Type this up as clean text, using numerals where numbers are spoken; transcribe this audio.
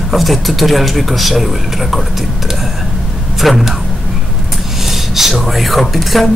of the tutorials because I will record it from now. So I hope it helped.